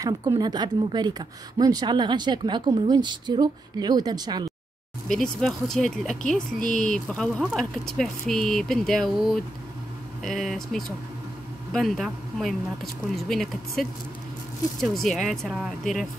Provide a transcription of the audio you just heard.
يحرمكم من هذه الأرض المباركة. المهم ان شاء الله غنشارك معكم من وين تشتروا العودة ان شاء الله. بالنسبة خوتي هاد الأكياس اللي بغاوها راه كتباع في بن داوود، سميتو بندا. المهم راه كتكون زوينة كتسد التوزيعات، راه دايرة.